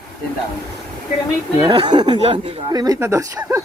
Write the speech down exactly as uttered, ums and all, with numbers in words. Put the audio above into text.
Ten down. Cremate na Yan, yan. Cremate na daw siya.